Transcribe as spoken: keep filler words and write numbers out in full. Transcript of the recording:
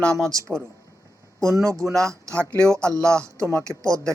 নামাজ পড়ো, অন্য গুনাহ থাকলেও আল্লাহ তোমাকে পথ।